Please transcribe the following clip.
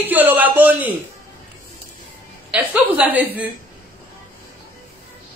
Oloba boni? Est-ce que vous avez vu?